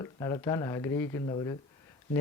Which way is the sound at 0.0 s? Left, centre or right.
Centre.